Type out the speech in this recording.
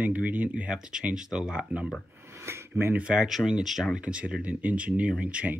Ingredient, you have to change the lot number. In manufacturing, it's generally considered an engineering change.